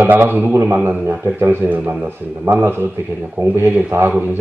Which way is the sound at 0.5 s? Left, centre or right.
Right.